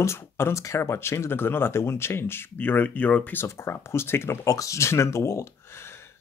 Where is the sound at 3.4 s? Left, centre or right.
Left.